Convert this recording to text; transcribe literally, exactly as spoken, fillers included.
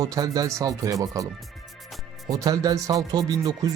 Hotel del Salto'ya bakalım. Hotel del Salto bin dokuz yüz.